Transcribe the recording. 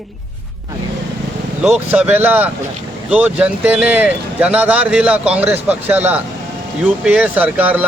लोकसभेला जो जनतेने जनाधार दिला काँग्रेस पक्षाला, UPA सरकारला.